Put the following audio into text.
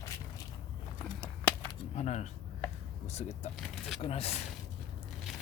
하나를 못 쓰겠다. 끊었어.